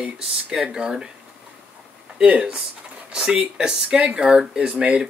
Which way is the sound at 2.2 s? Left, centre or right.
Right.